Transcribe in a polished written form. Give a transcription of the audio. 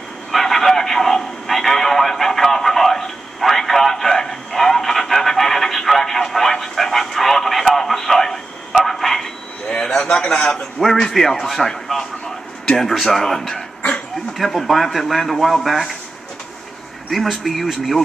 This is actual. The AO has been compromised. Break contact. Move to the designated extraction points and withdraw to the Alpha site. I repeat. Yeah, that's not gonna happen. Where is the Alpha site? Danvers Island. Didn't Temple buy up that land a while back? They must be using the old